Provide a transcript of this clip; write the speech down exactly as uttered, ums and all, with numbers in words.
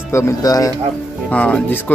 मिलता है। हाँ, जिसको।